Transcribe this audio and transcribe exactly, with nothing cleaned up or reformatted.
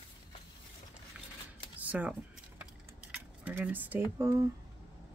So we're gonna staple.